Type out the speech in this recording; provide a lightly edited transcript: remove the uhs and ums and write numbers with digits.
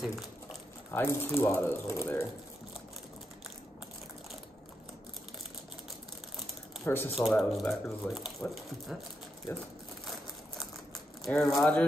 Hiding two autos over there. First I saw that was backwards, I was like, what? Huh? Yes. Aaron Rodgers.